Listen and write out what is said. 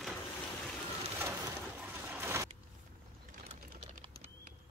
(no speech)